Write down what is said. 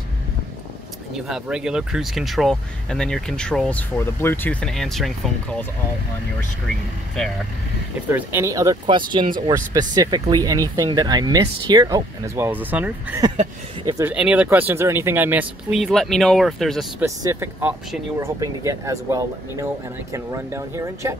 And you have regular cruise control and then your controls for the Bluetooth and answering phone calls all on your screen there. If there's any other questions or specifically anything that I missed here, oh, and as well as the sunroof. If there's any other questions or anything I missed, please let me know, or if there's a specific option you were hoping to get as well, let me know and I can run down here and check.